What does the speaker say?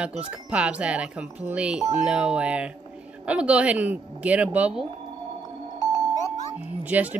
Knuckles pops out of complete nowhere. I'm gonna go ahead and get a bubble. Just to